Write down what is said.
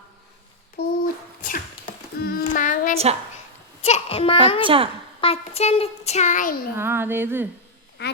പൂച്ച. മാങ്ങ. ച. മാങ്ങ. പച്ച. പച്ചന്റെ ചായല്ലേ? ആ, അതേത്? ആ.